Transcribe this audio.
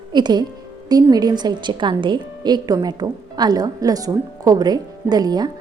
इथे 3 मीडियम साईजचे कांदे, 1 टोमॅटो, आलं, लसूण, खोबरे, दलिया.